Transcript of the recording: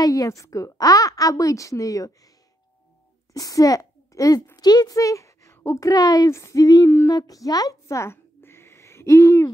Королевскую, а обычную. Птицы украли свинок яйца и.